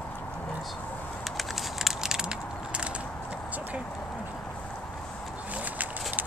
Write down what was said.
It is. It's okay. See that?